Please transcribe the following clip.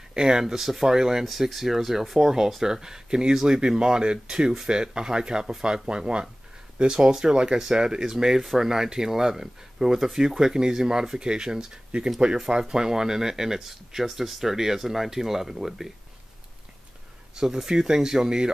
And the Safariland 6004 holster can easily be modded to fit a Hi-Capa 5.1. This holster, like I said, is made for a 1911, but with a few quick and easy modifications, you can put your 5.1 in it and it's just as sturdy as a 1911 would be. So the few things you'll need